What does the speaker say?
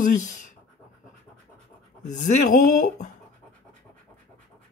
0.